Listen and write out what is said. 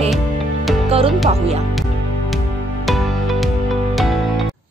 करून पाहूया.